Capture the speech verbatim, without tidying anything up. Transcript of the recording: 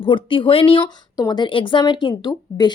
ভর্তি হয়ে নিও। তোমাদের এক্সামের কিন্তু বেশি।